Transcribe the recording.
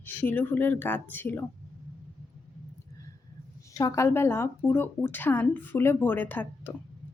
শিলু ফুলের গাছ ছিল। সকালবেলা পুরো উঠান ফুলে ভরে থাকতো।